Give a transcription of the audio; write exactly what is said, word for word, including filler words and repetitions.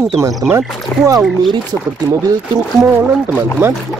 Teman-teman. Wow, mirip seperti mobil truk molen teman-teman.